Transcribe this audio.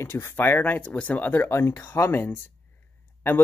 Into Fire Knights with some other uncommons. And